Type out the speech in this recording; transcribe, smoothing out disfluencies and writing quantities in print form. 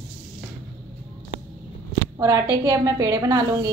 और आटे के अब मैं पेड़े बना लूँगी।